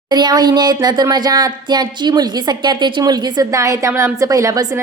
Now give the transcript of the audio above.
तर या वहिनी आहेत ना, तर माझ्या आत्याची मुलगी, सख्या आत्याची मुलगी सुद्धा आहे. त्यामुळे आमचं पहिल्यापासून.